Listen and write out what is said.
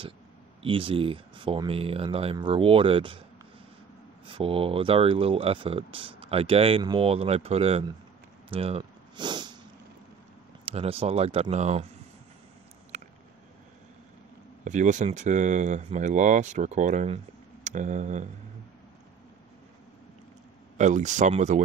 easy for me, and I'm rewarded for very little effort. I gain more than I put in. Yeah. And it's not like that now. If you listen to my last recording, at least some of the